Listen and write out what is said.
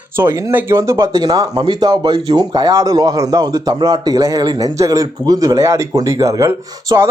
So இன்னைக்கு வந்து பார்த்தீங்கன்னா மமிதா பைஜுவும் கயாடு லோகரும் தான் வந்து தமிழ்நாட்டு இளைஞர்களின் நெஞ்சங்களில் புகுந்து விளையாடி கொண்டிருக்கிறார்கள். ஸோ.